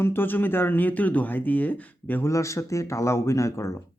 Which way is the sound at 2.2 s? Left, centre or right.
Left.